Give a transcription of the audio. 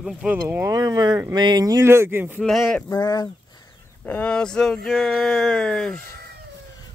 Looking for the wormer, man. You looking flat, bro. Oh, soldiers.